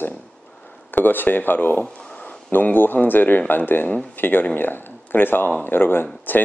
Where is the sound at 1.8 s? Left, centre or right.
Centre.